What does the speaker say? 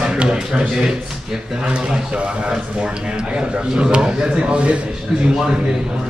Yep, then so I have 4 in hand. I got a You gotta take all the hits because you want to get it.